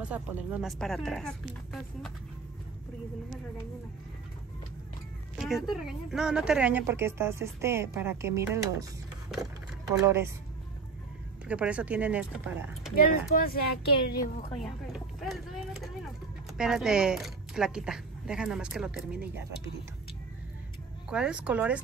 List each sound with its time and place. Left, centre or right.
0.0 s speech: centre
5.4 s speech: centre
9.8 s speech: centre
11.4 s speech: centre
12.9 s speech: left
14.6 s speech: centre
21.1 s speech: centre